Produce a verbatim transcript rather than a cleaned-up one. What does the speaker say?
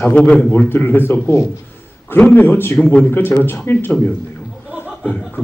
작업에 몰두를 했었고, 그렇네요. 지금 보니까 제가 청일점이었네요. 네, 그.